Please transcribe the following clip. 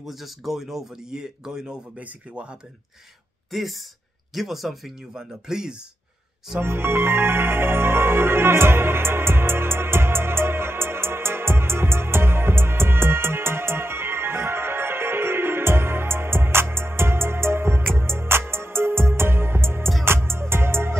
Was just going over the year, going over basically what happened. This, give us something new, VannDa, please. Something.